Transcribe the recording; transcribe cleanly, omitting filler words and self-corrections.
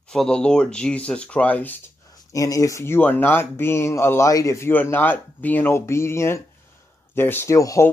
for the Lord Jesus Christ. And if you are not being a light, if you are not being obedient, there's still hope.